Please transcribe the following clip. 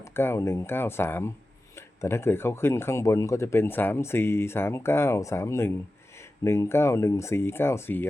91 93 แต่ถ้าเกิดเขาขึ้นข้างบนก็จะเป็น 34 39 31 19 14 94